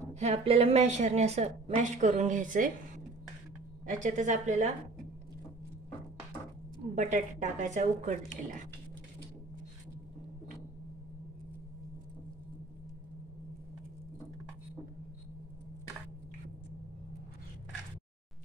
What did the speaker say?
हे आपल्याला मॅशरने असं मॅश करून घ्यायचं आहे. याच्यातच आपल्याला बटाटा टाकायचा उकडलेला.